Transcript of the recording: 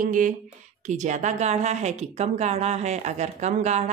कि ज़्यादा गाढ़ा है कि कम गाढ़ा है। अगर कम गाढ़ा।